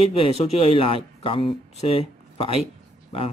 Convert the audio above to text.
X về số chữ y lại cộng c phẩy bằng.